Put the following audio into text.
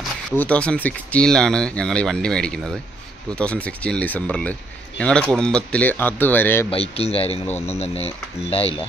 2016 ഞങ്ങൾ ഈ വണ്ടി മേടിക്കുന്നത്. 2016 ഡിസംബറിൽ. ഞങ്ങളുടെ കുടുംബത്തിൽ അതുവരെ ബൈക്കും കാര്യങ്ങളും ഒന്നും തന്നെ ഉണ്ടായില്ല.